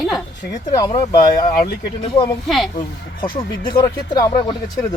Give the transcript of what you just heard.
না? সেক্ষেত্রে আমরা আর্লি কেটে নেবো এবং ফসল বৃদ্ধি করার ক্ষেত্রে আমরা ওটাকে ছেড়ে দেবো।